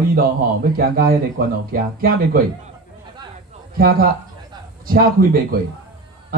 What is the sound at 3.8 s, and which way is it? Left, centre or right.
A man's voice, right.